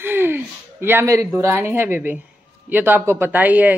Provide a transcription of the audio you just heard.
या मेरी दुरानी है बेबे, ये तो आपको पता ही है।